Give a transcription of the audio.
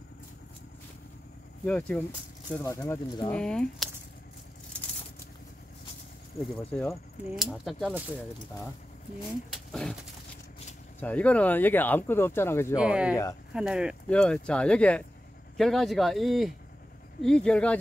여기 지금 저도 마찬가지입니다. 네. 여기 보세요. 네. 바짝 잘랐어야 됩니다. 네. 자, 이거는 여기 아무것도 없잖아, 그죠? 예. 하늘. 자, 여기 결가지가 이 결가지.